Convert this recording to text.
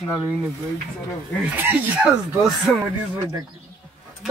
Nalo ine, bai, sar ete džas dosa, mori zvoj, dakle.